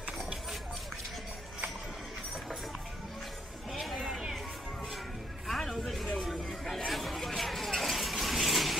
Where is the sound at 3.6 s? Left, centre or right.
Centre.